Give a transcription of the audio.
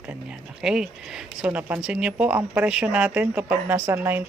Ganyan, okay? So, napansin nyo po ang presyo natin kapag nasa 9